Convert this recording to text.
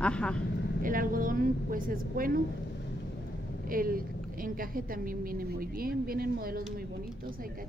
Ajá. El algodón pues es bueno. El encaje también viene muy bien, vienen modelos muy bonitos, hay